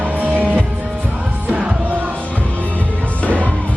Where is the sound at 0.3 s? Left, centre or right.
Right.